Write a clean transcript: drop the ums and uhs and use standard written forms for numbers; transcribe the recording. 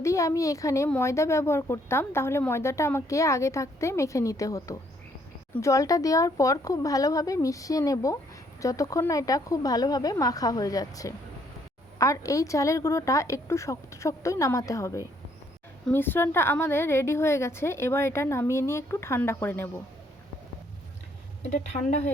যদি আমি এখানে ময়দা ব্যবহার করতাম তাহলে ময়দাটা আমাকে আগে থাকতে মেখে নিতে হতো। জলটা দেওয়ার পর খুব ভালোভাবে মিশিয়ে নেব যতক্ষণ না এটা খুব ভালোভাবে মাখা হয়ে যাচ্ছে। আর এই চালের গুঁড়োটা একটু শক্ত শক্তই নামাতে হবে। মিশ্রণটা আমাদের রেডি হয়ে গেছে। এবার এটা নামিয়ে নিয়ে একটু ঠান্ডা করে নেব। এটা ঠান্ডা হয়ে